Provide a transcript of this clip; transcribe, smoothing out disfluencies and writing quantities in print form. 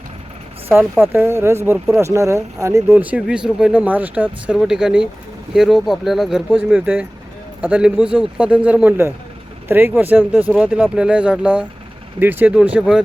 साल पातळ, रस भरपूर असणारं आणि 220 रुपयानं महाराष्ट्रात सर्व ठिकाणी हे रोप आपल्याला घरपोच मिळते. आता लिंबूचं उत्पादन जर म्हटलं तर एक वर्षानंतर सुरुवातीला आपल्याला या झाडाला 150-200 फळं.